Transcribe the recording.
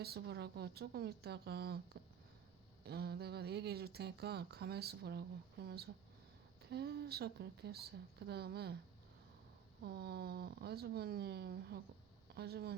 있어 보라고, 조금 있다가 내가 얘기해 줄 테니까 가만히 있어 보라고 그러면서 계속 그렇게 했어요. 그 다음에 아주버님하고 아주머니.